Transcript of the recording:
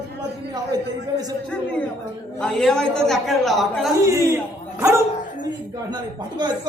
ఏమైతుంది అక్కడ రావు అక్కడ. పట్టుకో.